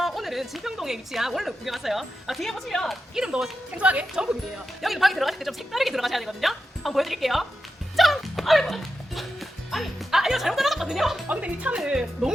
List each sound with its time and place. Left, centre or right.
0.0 s a woman's voice: centre
3.2 s speech: centre
4.1 s a woman's voice: centre
7.9 s music: centre
11.3 s speech: right
11.9 s speech: centre